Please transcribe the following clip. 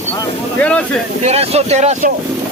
1300. 1300, 1300.